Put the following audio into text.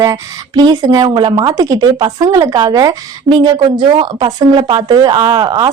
ப்ளீஸுங்க, உங்களை மாற்றிக்கிட்டு பசங்களுக்காக நீங்கள் கொஞ்சம் பசங்களை பார்த்து.